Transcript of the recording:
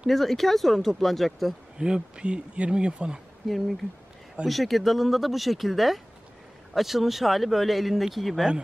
Ne zaman? 2 ay sonra mı toplanacaktı? Yok, bir 20 gün falan. 20 gün. Aynen. Bu şekilde dalında da bu şekilde açılmış hali böyle elindeki gibi. Aynen.